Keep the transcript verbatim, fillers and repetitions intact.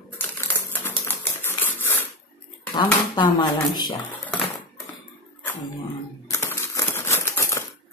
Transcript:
Tamang-tama lang siya. Ayan.